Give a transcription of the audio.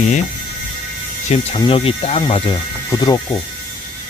지금 장력이 딱 맞아요. 부드럽고.